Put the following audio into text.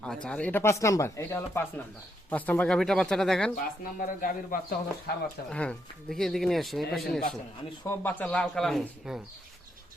আচ্ছা, আর এটা 5 নাম্বার। এইটা হলো 5 নাম্বার। 5 নাম্বার গাভীটা বাচ্চাটা দেখান। 5 নাম্বারের গাভীর বাচ্চা হলো ষাঁড় বাচ্চা ভাই। হ্যাঁ, দেখি এদিকে নিয়ে আসেন, এই পাশে নিয়ে আসেন। আমি সব বাচ্চা লাল কালার নিয়েছি। হ্যাঁ।